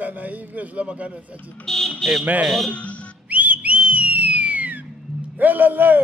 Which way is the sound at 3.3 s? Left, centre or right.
Right.